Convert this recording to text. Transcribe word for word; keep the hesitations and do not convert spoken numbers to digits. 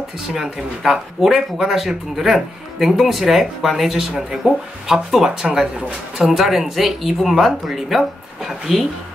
드시면 됩니다. 오래 보관하실 분들은 냉동실에 보관해 주시면 되고, 밥도 마찬가지로 전자레인지에 이 분만 돌리면 밥이